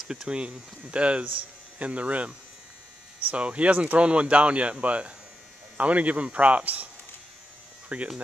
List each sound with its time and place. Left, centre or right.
0.1 s speech: centre
0.4 s speech: right
7.9 s speech: right